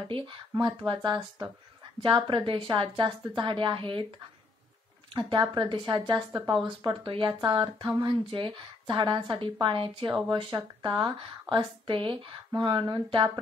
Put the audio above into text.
महत्त्वाचं असतं. ज्या प्रदेशात जास्त झाडे आहेत त्या प्रदेशात जास्त पाऊस पडतो. याचा अर्थ म्हणजे झाडांसाठी पाण्याची आवश्यकता असते, म्हणून त्या.